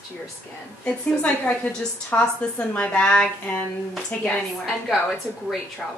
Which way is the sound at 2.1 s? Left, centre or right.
Left.